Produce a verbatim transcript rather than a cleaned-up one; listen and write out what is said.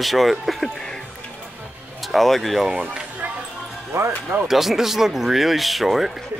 Short. I like the yellow one. What? No. Doesn't this look really short?